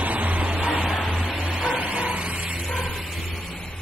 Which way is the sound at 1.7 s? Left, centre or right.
Right.